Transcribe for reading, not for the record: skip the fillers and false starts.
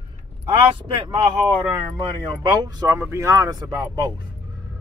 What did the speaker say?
I spent my hard-earned money on both, so I'm gonna be honest about both.